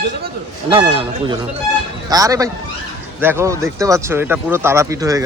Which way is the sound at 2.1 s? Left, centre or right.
Centre.